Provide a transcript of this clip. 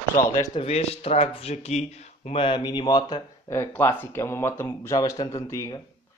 Pessoal, desta vez trago-vos aqui uma mini mota clássica, é uma moto já bastante antiga.